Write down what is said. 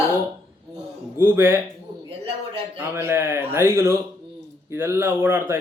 ಗೂಬೆ, ಎಲ್ಲ ಓಡಾಡ್ತಾ. ಆಮೇಲೆ ನರಿಗಳು, ಇದೆಲ್ಲ ಓಡಾಡ್ತಾ.